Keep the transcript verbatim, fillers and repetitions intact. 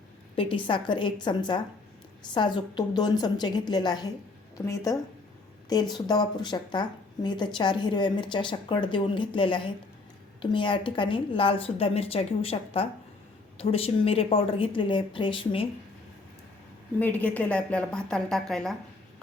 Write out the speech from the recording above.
पेटी साखर एक चमचा, साजूक तूप दोन चमचे घेतलेलं आहे. तुम्ही इथं तेलसुद्धा वापरू शकता. मी इथं चार हिरव्या मिरच्या अशा कट देऊन घेतलेल्या आहेत. तुम्ही या ठिकाणी लालसुद्धा मिरच्या घेऊ शकता. थोडीशी मिरे पावडर घेतलेली आहे फ्रेश. मी मीठ घेतलेलं आहे आपल्याला भाताला टाकायला.